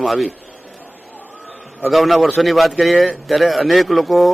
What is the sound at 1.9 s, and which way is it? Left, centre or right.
A man's voice, centre.